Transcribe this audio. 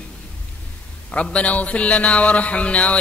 ربنا اغفر لنا وارحمنا.